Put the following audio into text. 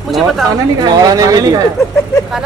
मुझे बताओ। खाना नहीं खाया। नौरा ने भी ली। खाना।